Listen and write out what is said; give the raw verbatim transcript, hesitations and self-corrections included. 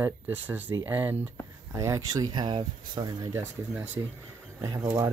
This is the end. I actually have, sorry my desk is messy, I have a lot